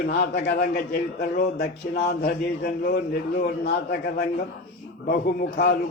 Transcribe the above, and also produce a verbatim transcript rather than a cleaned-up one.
నాటకరంగ చరిత్రలో దక్షిణాంధ్రదేశంలో నెల్లూరు నాటకరంగం బహుముఖాలు.